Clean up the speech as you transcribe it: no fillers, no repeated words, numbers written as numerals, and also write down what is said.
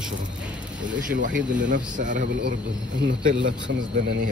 والإشي الوحيد اللي نفس سعرها بالأردن النوتيلا ب5 دنانير.